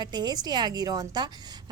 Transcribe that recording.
ಟೇಸ್ಟಿಯಾಗಿರೋ ಅಂಥ.